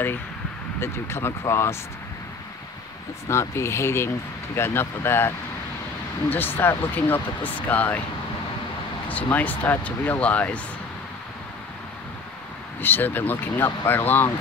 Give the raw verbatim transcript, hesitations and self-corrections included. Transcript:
That you come across. Let's not be hating. You got enough of that. And just start looking up at the sky, 'cause you might start to realize you should have been looking up right along.